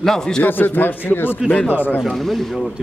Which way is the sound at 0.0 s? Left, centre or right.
Centre.